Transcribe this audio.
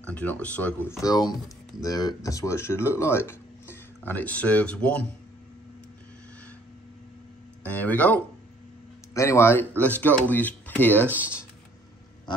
And do not recycle the film. There, that's what it should look like. And it serves one. There we go. Anyway, let's get all these pierced.